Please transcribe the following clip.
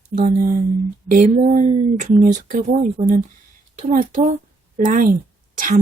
이거는 레몬 종류에 속하고 이거는 토마토, 라임,